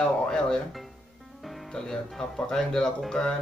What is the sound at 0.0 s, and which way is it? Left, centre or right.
Speech, centre.